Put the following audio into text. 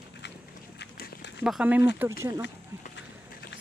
Baka may motor dyan, oh.